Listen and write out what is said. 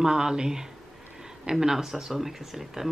Maali. En minä osaa suomeksi selittää.